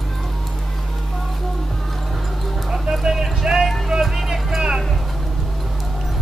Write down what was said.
Guarda bene il centro, vieni e calmo.